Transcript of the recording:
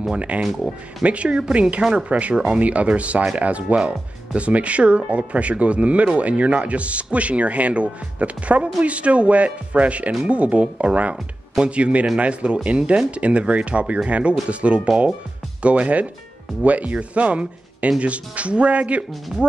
One angle. Make sure you're putting counter pressure on the other side as well. This will make sure all the pressure goes in the middle and you're not just squishing your handle that's probably still wet, fresh, and movable around. Once you've made a nice little indent in the very top of your handle with this little ball, go ahead, wet your thumb, and just drag it